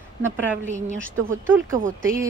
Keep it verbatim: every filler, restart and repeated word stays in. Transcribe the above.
направление, что вот только вот